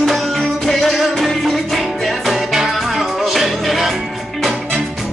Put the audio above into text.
Don't care if you can't dance at all. Shake it up.